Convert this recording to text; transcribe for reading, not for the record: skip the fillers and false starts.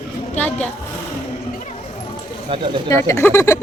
Tata. Tata.